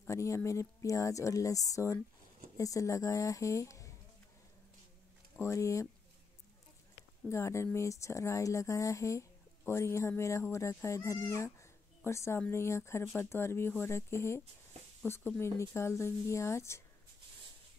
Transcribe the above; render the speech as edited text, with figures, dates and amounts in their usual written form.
और यहाँ मैंने प्याज और लहसुन ऐसे लगाया है। और ये गार्डन में राई लगाया है। और यहाँ मेरा हो रखा है धनिया। और सामने यहाँ खरपतवार भी हो रखे हैं, उसको मैं निकाल दूंगी आज।